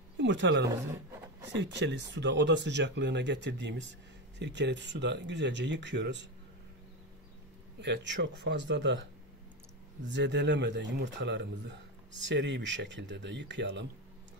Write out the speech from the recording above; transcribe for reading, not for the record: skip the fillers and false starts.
Yumurtalarımızı sirkeli suda, oda sıcaklığına getirdiğimiz sirkeli suda güzelce yıkıyoruz. Evet, çok fazla da zedelemeden yumurtalarımızı seri bir şekilde de yıkayalım.